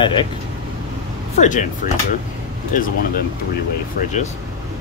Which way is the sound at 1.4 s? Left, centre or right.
Left.